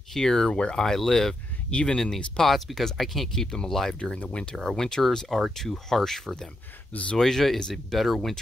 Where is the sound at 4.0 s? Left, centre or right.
Left.